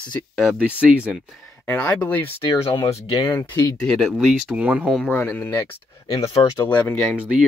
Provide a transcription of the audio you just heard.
the season. And I believe Steer's almost guaranteed to hit at least one home run in the first 11 games of the year.